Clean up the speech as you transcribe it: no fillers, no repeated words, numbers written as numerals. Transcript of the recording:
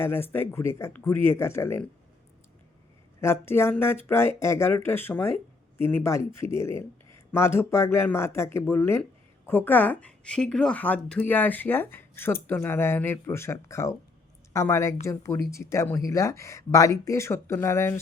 রাস্তায় ঘুরিয়ে কাটালেন। রাত্রি আন্দাজ প্রায় 11টার সময় তিনি বাড়ি ফিরে এলেন। মাধব পাগলার মা তাকে বললেন, খোকা, শীঘ্র হাত ধুইয়া আসিয়া সত্যনারায়ণের প্রসাদ খাও। আমার একজন পরিচিতা মহিলা বাড়িতে সত্যনারায়ণ।